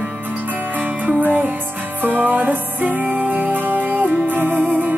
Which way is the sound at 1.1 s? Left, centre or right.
Right.